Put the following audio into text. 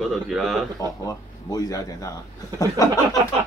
嗰度住啦。哦，好啊，唔好意思啊，鄭生啊。